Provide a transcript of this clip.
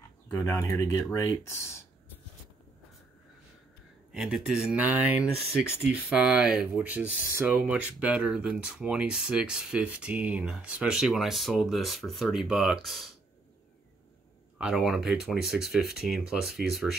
Go down here to get rates. And it is $9.65, which is so much better than $26.15, especially when I sold this for 30 bucks. I don't want to pay $26.15 plus fees for